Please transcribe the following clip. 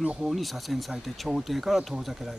の方に左遷されて朝廷から遠ざけられ。